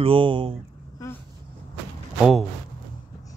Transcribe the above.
Lo. Oh.